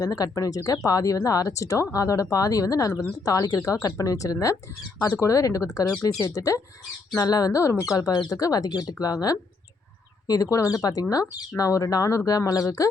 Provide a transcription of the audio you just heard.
வந்து கட் பண்ணி வச்சுருக்கேன். பாதி வந்து அரைச்சிட்டோம். அதோட பாதி வந்து நான் வந்து தாளிக்கிறதுக்காக கட் பண்ணி வச்சுருந்தேன். அது கூடவே 2 கொத்து கருவேப்பிலையும் சேர்த்துட்டு நல்லா வந்து ஒரு முக்கால் பதத்துக்கு வதக்கி விட்டுக்கலாங்க. இது கூட வந்து பார்த்திங்கன்னா நான் ஒரு 400 கிராம் அளவுக்கு.